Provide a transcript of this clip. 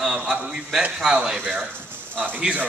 We've met Kyle Hebert. He's a